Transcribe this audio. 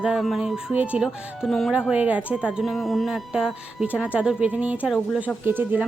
মানে শুয়েছিল, তো নোংরা হয়ে গেছে, তার জন্য আমি অন্য একটা বিছানার চাদর পেতে নিয়েছি আর ওগুলো সব কেচে দিলাম।